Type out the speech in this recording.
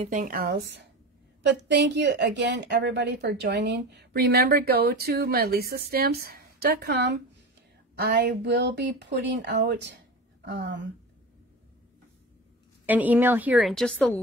Anything else. But thank you again, everybody, for joining. Remember, go to mylisastamps.com. I will be putting out an email here in just a